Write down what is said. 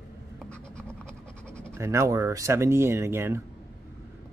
And now we're 70 in again.